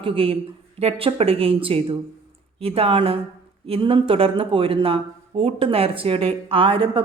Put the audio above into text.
രക്ഷപ്പെടുകയും ചെയ്തു. ഇതാണ് ഇന്നും തുടർന്നു പോരുന്ന ഊട്ടുനേർച്ചയുടെ ആരംഭ.